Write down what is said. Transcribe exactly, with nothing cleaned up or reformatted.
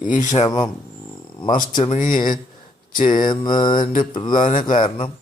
ഈ ക്ഷാമം മസ്റ്ററിങ് ചെയ്യുന്നതിന്റെ പ്രധാന കാരണം.